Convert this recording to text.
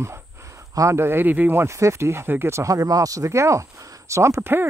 Honda ADV 150 that gets 100 miles to the gallon. So I'm prepared.